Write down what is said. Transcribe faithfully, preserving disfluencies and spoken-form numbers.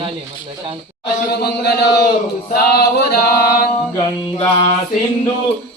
मंगल सावधान. गंगा सिंधू.